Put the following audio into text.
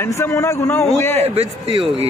Handsome होना गुनाह हो गया है, बेइज्जती होगी।